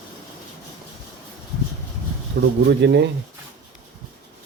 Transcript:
થોડું ગુરુજીને.